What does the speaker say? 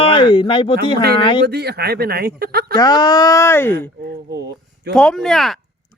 ในโพธิหาย ทำไมในโพธิหายไปไหน ใช่ โอ้โห ผมเนี่ย